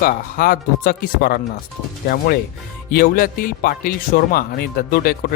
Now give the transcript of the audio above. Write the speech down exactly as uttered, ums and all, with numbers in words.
हा दुचाकीस्वारांना असतो. त्यामुळे येवल्यातील पाटील शोरमा आणि दद्दू डेकोरेट.